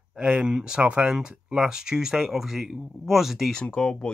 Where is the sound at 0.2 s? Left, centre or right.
Centre.